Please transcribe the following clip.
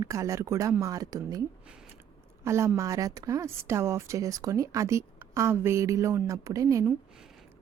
Colour కూడా మారుతుంది. అలా మారాక స్టవ్ ఆఫ్ చేసేసుకొని అది ఆ వేడిలో ఉన్నప్పుడే నేను.